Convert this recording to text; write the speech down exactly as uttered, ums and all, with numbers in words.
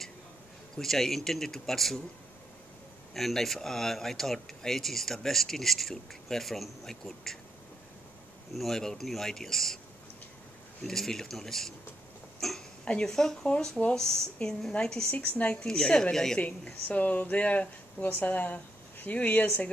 Which I intended to pursue, and I, uh, I thought I H E is the best institute where from I could know about new ideas in this field of knowledge. And your first course was in ninety-six, ninety-seven, I Yeah, yeah, yeah, yeah. think. So there was a few years ago.